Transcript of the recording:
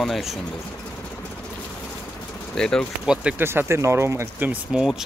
অনেক সুন্দর। এটা প্রত্যেকটার সাথে নরম একদম স্মুথ।